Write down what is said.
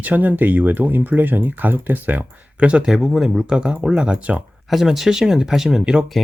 2000년대 이후에도 인플레이션이 가속됐어요. 그래서 대부분의 물가가 올라갔죠. 하지만 70년대, 80년대 이렇게